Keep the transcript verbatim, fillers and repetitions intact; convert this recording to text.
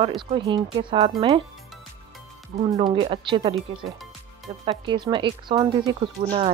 और इसको हींग के साथ मैं भून लूँगी अच्छे तरीके से, जब तक कि इसमें एक सौंधी सी खुशबू ना आए।